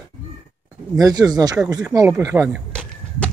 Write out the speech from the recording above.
Neće, znaš kako si ih malo prehranio.